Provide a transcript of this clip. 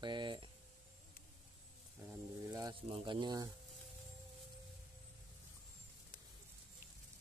Alhamdulillah semangkanya.